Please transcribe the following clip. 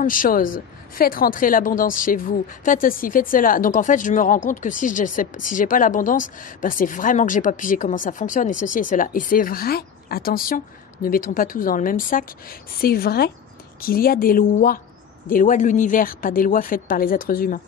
Choses. Faites rentrer l'abondance chez vous, faites ceci, faites cela. Donc en fait, je me rends compte que si j'ai pas l'abondance, ben c'est vraiment que j'ai pas pigé comment ça fonctionne et ceci et cela. Et c'est vrai, attention, ne mettons pas tous dans le même sac. C'est vrai qu'il y a des lois de l'univers, pas des lois faites par les êtres humains.